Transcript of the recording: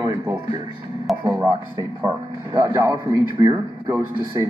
Both beers. Buffalo Rock State Park. A dollar from each beer goes to save.